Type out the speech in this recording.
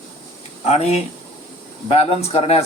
आणि बॅलन्स करण्यासाठी.